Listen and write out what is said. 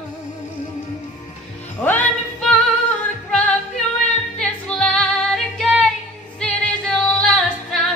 Let me photograph you in this light again. It is the last time.